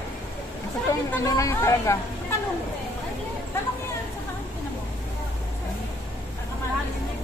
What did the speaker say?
Ito ang ano lang yun talaga. Talong. Talong yan sa kain mo.